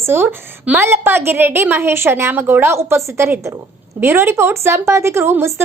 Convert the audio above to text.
ಮಲ್ಲಪ್ಪ ಗಿರ್ರೆಡ್ಡಿ, ಮಹೇಶ ನ್ಯಾಮಗೌಡ ಉಪಸ್ಥಿತರಿದ್ದರು. Bureau report, ಸಂಪಾದಕರು.